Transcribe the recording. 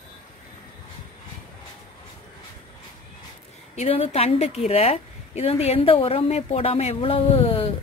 இது வந்து தண்டு கீரை. இது வந்து எந்த உரமே போடாமல் எவ்வளவு